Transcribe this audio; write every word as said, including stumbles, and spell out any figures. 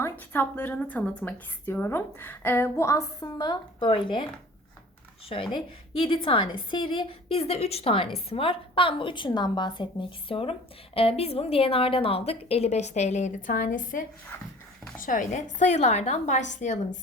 Kitaplarını tanıtmak istiyorum. Ee, bu aslında böyle şöyle yedi tane seri. Bizde üç tanesi var. Ben bu üçünden bahsetmek istiyorum. Ee, biz bunu D N R'dan aldık. elli beş T L'ydi tanesi. Şöyle sayılardan başlayalım.